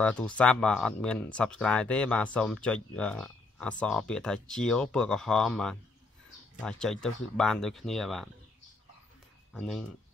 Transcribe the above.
ទូរស័ព្ទបាទអត់មាន Subscribe ទេបាទសូមចុចអក្សរពាក្យថាជាវពណ៌ក្រហមបាទបាទចុចទៅគឺបានដូចគ្នាបាទអានឹង។